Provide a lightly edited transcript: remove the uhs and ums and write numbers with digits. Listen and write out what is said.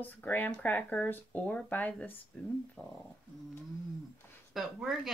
Graham crackers, or by the spoonful. But we're going